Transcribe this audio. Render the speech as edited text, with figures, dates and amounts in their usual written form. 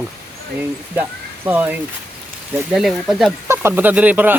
Yung isda. Po, yung dali, upajag. Tapat ba ta dire para.